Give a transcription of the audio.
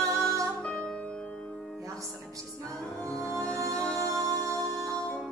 Já se nepřiznám.